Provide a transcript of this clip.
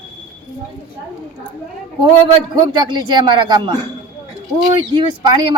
ખૂબ જ ખૂબ તકલીફ છે અમારા ગામમાં. કોઈ દિવસ પાણી.